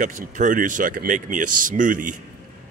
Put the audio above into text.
Up some produce so I can make me a smoothie.